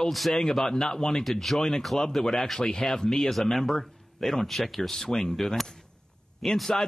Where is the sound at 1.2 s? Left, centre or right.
Centre.